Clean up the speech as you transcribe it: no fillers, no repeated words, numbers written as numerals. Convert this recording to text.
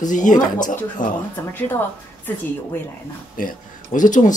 这是业感。就是我们怎么知道自己有未来呢？对，我说众。